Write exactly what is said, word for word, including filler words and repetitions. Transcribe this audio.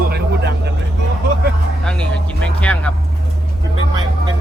พูดดังกันเลย ทางนี้ก็กินแมงแข้งครับ กินแมงไม้แมง